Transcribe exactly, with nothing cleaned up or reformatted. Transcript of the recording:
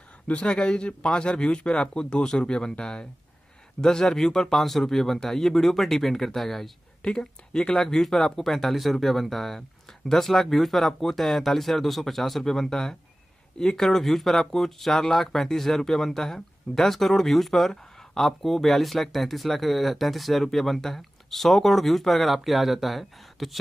दूसरा गाइज, पाँच हज़ार व्यूज पर आपको दो सौ रुपया बनता है, दस हज़ार व्यू पर पाँच सौ रुपये बनता है। ये वीडियो पर डिपेंड करता है गाइज, ठीक है। एक लाख व्यूज पर आपको पैंतालीस सौ रुपया बनता है, दस लाख व्यूज पर आपको तैंतालीस हज़ार दो सौ पचास रुपये बनता है, एक करोड़ व्यूज पर आपको चार लाख पैंतीस हज़ार रुपया बनता है, दस करोड़ व्यूज पर आपको बयालीस लाख तैंतीस लाख तैंतीस हज़ार रुपया बनता है, सौ करोड़ व्यूज पर अगर आपके आ जाता है तो।